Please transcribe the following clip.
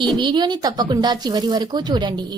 ఈ వీడియోని తప్పకుండా చివరి వరకు చూడండి.